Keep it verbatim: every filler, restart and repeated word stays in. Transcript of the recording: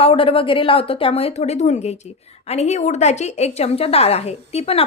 Powder वगैरे लावतो, त्यामुळे थोडी धुवून घ्यायची. आणि ही उडदाची एक चमचा डाळ आहे, ती पण.